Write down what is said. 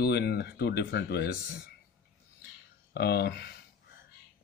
In two different ways.